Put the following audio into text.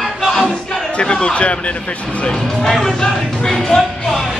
Typical German inefficiency. It was only 3.5.